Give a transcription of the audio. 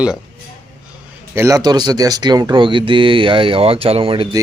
ಇಲ್ಲ, ಎಲ್ಲ ತೋರಿಸ್ತೈತಿ, ಎಷ್ಟು ಕಿಲೋಮೀಟ್ರ್ ಹೋಗಿದ್ದಿ, ಯಾವಾಗ ಚಾಲೂ ಮಾಡಿದ್ದಿ.